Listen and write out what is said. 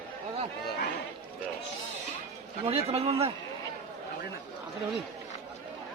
ನೋಡಿ. ಆ ಕಡೆ ಹೊಡಿ.